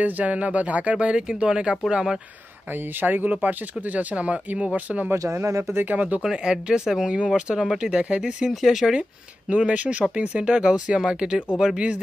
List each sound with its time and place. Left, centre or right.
0.0 s speech: right; by 2.1 s centre
2.7 s speech: right
5.1 s speech: right
5.9 s speech: right
6.2 s speech: centre
8.5 s speech: centre
9.5 s speech: right; by 11.8 s centre